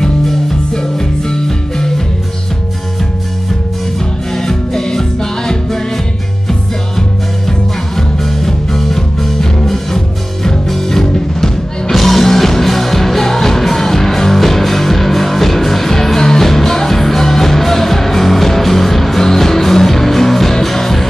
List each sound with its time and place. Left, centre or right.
0.0 s music: centre
4.4 s music: centre
7.0 s music: centre